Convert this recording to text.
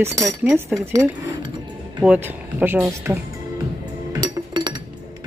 Искать место, где... Вот, пожалуйста.